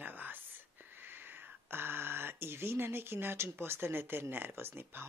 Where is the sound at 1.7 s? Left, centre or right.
Right.